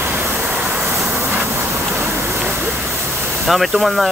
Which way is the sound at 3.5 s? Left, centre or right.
Centre.